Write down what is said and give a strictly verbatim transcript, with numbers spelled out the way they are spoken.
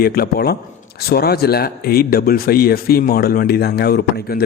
வீடியோக்குள்ள போகலாம். ஸ்வராஜில் eight double five F E model வண்டி தாங்க விற்பனைக்கு வந்து.